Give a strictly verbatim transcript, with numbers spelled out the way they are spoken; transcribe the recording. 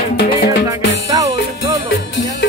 El tigre ensangrentado de un solo.